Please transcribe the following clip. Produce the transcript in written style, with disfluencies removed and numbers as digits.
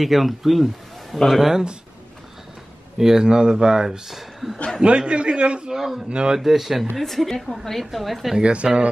Que un twin. Twins? You guys know the vibes. New edition. I guess I'll.